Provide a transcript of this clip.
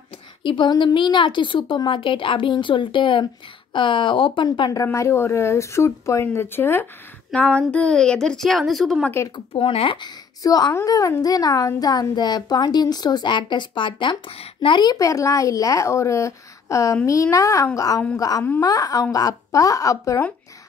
இப்போ வந்து Meenakshi super market அப்படின்னு சொல்லிட்டு ஓப்பன் பண்ணுற மாதிரி ஒரு ஷூட் போயிருந்துச்சு. நான் வந்து எதிர்ச்சியாக வந்து சூப்பர் மார்க்கெட்டுக்கு போனேன். ஸோ அங்கே வந்து நான் வந்து அந்த பாண்டியன் ஸ்டோர்ஸ் ஆக்டர்ஸ் பார்த்தேன். நிறைய பேர்லாம் இல்லை, ஒரு மீனா, அவங்க அம்மா, அவங்க அப்பா, அப்புறம்